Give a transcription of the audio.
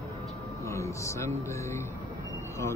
On Sunday,